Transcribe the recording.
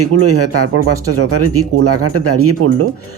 এগুলোই হয়। তারপর বাসটা যথারীতি কোলাঘাটে দাঁড়িয়ে পড়লো।